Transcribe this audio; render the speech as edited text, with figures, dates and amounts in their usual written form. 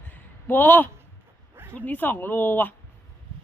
โบ ชุดนี้2 โลว่ะ